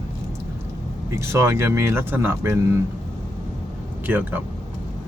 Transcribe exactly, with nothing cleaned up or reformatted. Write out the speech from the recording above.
อีกซอยจะมีลักษณะเป็น เกี่ยวกับ